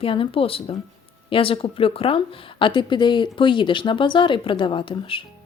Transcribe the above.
П'яним посудом. Я закуплю крам, а ти поїдеш на базар і продаватимеш.